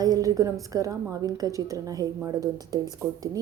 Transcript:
ಎಲ್ರಿಗೂ ನಮಸ್ಕಾರ. ಮಾವಿನಕಾಯಿ ಚಿತ್ರಾನ್ನ ಹೇಗೆ ಮಾಡೋದು ಅಂತ ತಿಳಿಸ್ಕೊಡ್ತೀನಿ.